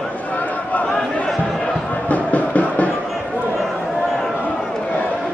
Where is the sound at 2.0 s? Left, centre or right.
Left.